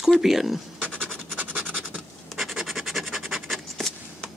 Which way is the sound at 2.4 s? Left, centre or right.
Centre.